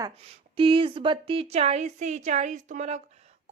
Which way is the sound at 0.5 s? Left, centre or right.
Right.